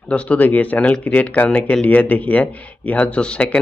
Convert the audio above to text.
दोस्तों देखिए, channel create करने के लिए देखिए यह जो सेकंड।